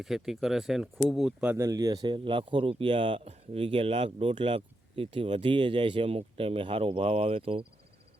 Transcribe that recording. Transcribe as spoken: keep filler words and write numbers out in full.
ખેતી કરે છે અને ખૂબ ઉત્પાદન લે છે. લાખો રૂપિયા વીઘે, લાખ દોઢ લાખ એથી વધી જાય છે અમુક ટાઈમે સારો ભાવ આવે તો.